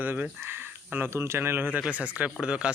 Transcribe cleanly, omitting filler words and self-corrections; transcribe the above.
দেবে, আর নতুন চ্যানেল হয়ে থাকলে সাবস্ক্রাইব করে দেবে। কাজ।